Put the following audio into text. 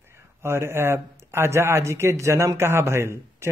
और आजा आजी के जन्म कहाँ भइल?